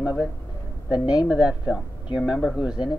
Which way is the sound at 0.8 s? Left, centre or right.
Left.